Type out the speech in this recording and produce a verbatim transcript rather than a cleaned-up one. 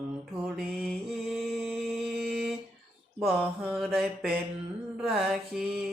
ธุลี บ่เฮอได้เป็นราคี